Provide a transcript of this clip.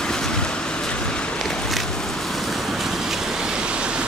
(no speech)